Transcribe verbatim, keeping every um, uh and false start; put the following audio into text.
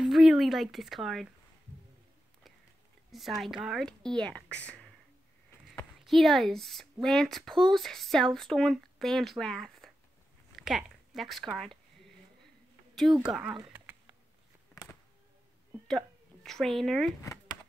Really like this card. Zygarde E X. He does Lance Pulse, Cellstorm, Lance Wrath. Okay, next card. Dewgong. D- Trainer.